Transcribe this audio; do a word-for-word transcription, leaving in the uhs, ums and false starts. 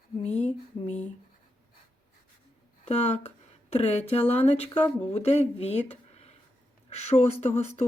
Мі, мі. Так, третя ланочка буде від шостого стовпчика.